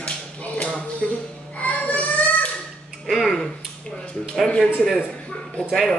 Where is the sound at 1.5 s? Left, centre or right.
Left.